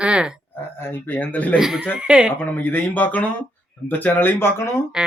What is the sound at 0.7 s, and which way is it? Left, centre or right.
Speech, left.